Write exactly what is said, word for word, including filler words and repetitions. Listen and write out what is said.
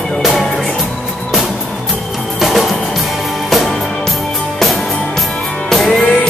Hey.